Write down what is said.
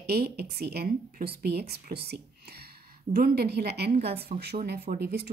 Ax i n plus bx plus c. Grunden den hedder andengradsfunktion er, fordi hvis du